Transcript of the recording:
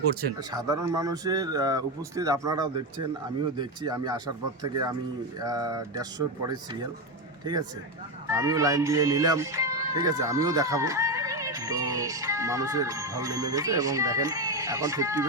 করছেন? সাধারণ মানুষের উপস্থিত আপনারাও দেখছেন, আমিও দেখছি। আমি আসার পর থেকে আমি 150-র পরে সিরিয়াল, ঠিক আছে, আমিও লাইন দিয়ে নিলাম, ঠিক আছে, আমিও দেখাবো। তো মানুষের ঢল নেমে গেছে এবং দেখেন এখন 50।